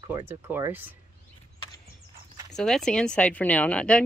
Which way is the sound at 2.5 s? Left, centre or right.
Centre.